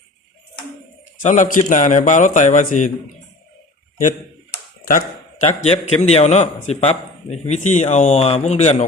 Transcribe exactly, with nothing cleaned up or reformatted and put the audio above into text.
สำหรับคลิปหน้าเนี่ยบ่าวเราไต่ว่าสิ เฮ็ด จักจักเย็บเข็มเดียวเนาะสิปรับวิธีเอาวงเดือนออก.